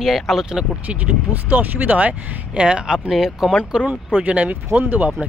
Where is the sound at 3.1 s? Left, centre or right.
Centre.